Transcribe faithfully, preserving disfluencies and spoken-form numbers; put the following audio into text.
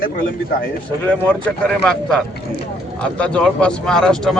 प्रलंबित आहेत. सगळे मोर्चेकरी मागतात. आता जवळपास महाराष्ट्र.